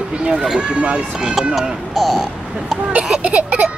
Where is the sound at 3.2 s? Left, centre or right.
Right.